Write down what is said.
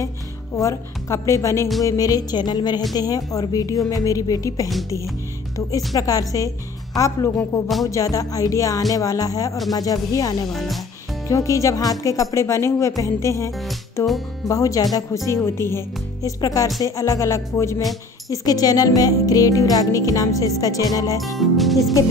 और कपड़े बने हुए मेरे चैनल में रहते हैं और वीडियो में मेरी बेटी पहनती है। तो इस प्रकार से आप लोगों को बहुत ज़्यादा आइडिया आने वाला है और मज़ा भी आने वाला है, क्योंकि जब हाथ के कपड़े बने हुए पहनते हैं तो बहुत ज़्यादा खुशी होती है। इस प्रकार से अलग अलग पोज में इसके चैनल में क्रिएटिव रागनी के नाम से इसका चैनल है। इसके।